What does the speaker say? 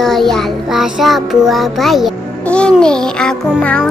Royal rasa buah bayam. Ini aku mau.